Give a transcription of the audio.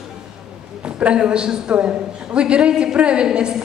Правило шестое. Выбирайте правильный.